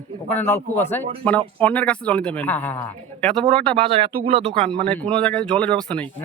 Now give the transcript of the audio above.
ওখানে নলকূপ আছে। মানে অন্যের কাছে জল নিতে পারেন? হ্যাঁ হ্যাঁ হ্যাঁ। এত বড় একটা বাজার, এতগুলো দোকান, মানে কোনো জায়গায় জলের ব্যবস্থা নেই।